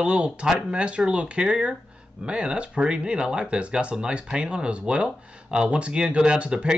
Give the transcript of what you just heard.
A little Titanmaster, a little carrier. Man, that's pretty neat. I like that. It's got some nice paint on it as well. Once again, go down to the